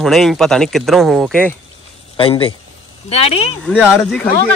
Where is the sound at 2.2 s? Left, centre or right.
Centre.